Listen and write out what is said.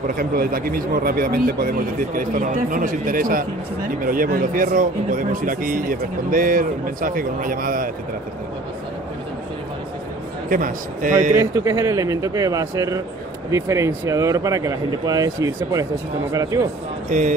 Por ejemplo, desde aquí mismo rápidamente podemos decir que esto no nos interesa y me lo llevo y lo cierro. O podemos ir aquí y responder un mensaje con una llamada, etcétera, etcétera. ¿Qué más? ¿Cuál crees tú que es el elemento que va a ser diferenciador para que la gente pueda decidirse por este sistema operativo?